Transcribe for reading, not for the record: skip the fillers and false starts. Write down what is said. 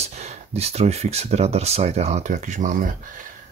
Destroy Fixed Radar Site. Aha, tu jakiś mamy.